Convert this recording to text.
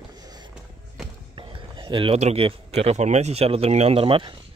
El otro que reformé, si ya lo terminaron de armar.